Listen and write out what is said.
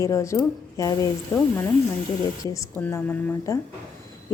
ఈరోజు క్యాబేజ్తో మనం మంచూరియా చేసుకుందాం అన్నమాట.